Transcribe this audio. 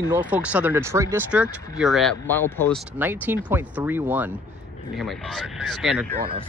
Norfolk Southern Detroit District, you're at milepost 19.31. You can hear my scanner going off.